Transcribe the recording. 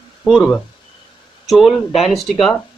पूर्व चोल डायनेस्टी का।